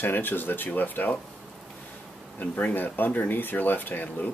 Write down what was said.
10 inches that you left out and bring that underneath your left hand loop.